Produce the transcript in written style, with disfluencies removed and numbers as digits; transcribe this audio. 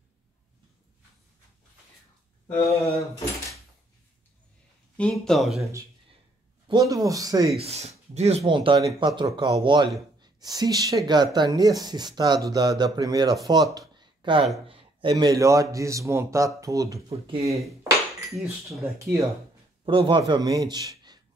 Então, gente, quando vocês desmontarem para trocar o óleo, se chegar a estar nesse estado da primeira foto, cara, é melhor desmontar tudo, porque isto daqui, ó, provavelmente